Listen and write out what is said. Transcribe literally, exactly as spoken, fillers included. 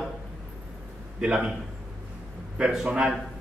De la vida personal.